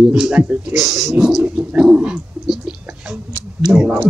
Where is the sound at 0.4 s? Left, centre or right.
Right.